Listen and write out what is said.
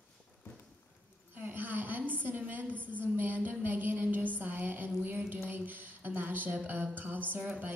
All right, hi, I'm Cinnamon. This is Amanda, Megan, and Josiah, and we are doing a mashup of Cough Syrup by